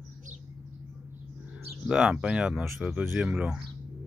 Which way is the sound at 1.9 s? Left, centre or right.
Centre.